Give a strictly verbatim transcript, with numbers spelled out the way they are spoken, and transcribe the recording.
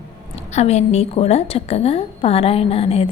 అవన్నీ కూడా చక్కగా పారాయణ అనేది.